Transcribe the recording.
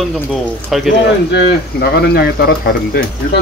정도 갈게 돼요? 이거는 이제 나가는 양에 따라 다른데 일반.